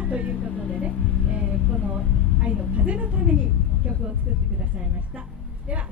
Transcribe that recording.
ということでね、この愛の風のために曲を作ってくださいました。では。